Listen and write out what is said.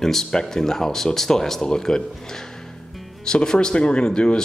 inspecting the house, so it still has to look good. So the first thing we're going to do is